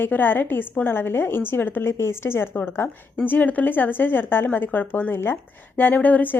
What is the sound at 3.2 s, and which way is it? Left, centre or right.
A woman's voice, left.